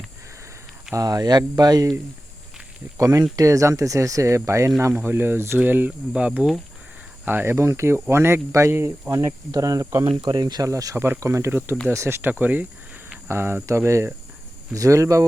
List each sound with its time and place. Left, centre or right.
0.9 s speech: right
3.0 s speech: right
6.1 s speech: centre
7.3 s speech: right
10.7 s speech: right
10.9 s speech: right
12.3 s speech: right
13.2 s speech: right